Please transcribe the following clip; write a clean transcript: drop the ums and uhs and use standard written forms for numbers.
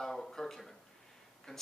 Curcumin.